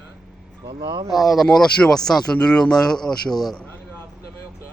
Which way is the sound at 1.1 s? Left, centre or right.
Centre.